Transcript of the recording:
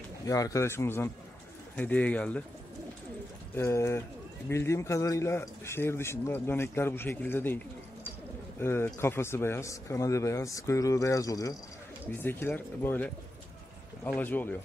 Bir arkadaşımızdan hediye geldi. Bildiğim kadarıyla şehir dışında dönekler bu şekilde değil. Kafası beyaz, kanadı beyaz, kuyruğu beyaz oluyor. Bizdekiler böyle alaca oluyor.